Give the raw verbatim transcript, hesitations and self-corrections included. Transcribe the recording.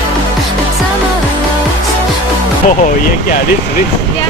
Oh, ये क्या? This, this. Yeah.